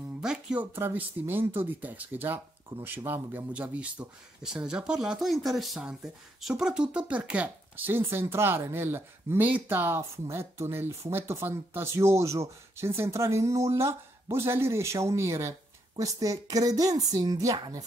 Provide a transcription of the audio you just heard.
Vecchio travestimento di Tex, che già conoscevamo, abbiamo già visto e se ne è già parlato, è interessante, soprattutto perché, senza entrare nel meta fumetto, nel fumetto fantasioso, senza entrare in nulla, Boselli riesce a unire queste credenze indiane.